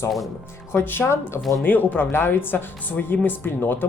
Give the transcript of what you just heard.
Хоча вони управляються своїми спільнотами.